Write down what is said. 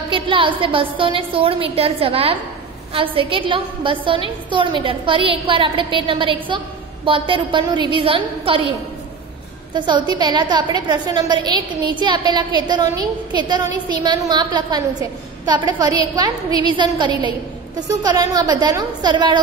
કેટલો આવશે? 216 મીટર જવાબ આવશે. કેટલો? 216 મીટર. ફરી એકવાર આપણે પેજ નંબર 172 ઉપરનું રિવિઝન કરીએ. તો સૌથી પહેલાં તો આપણે પ્રશ્ન નંબર 1, નીચે આપેલા ખેતરોની સીમાનું માપ લખવાનું છે. તો આપણે ફરી એકવાર રિવિઝન કરી લઈએ. તો શું કરવાનું? આ બધાનો સરવાળો.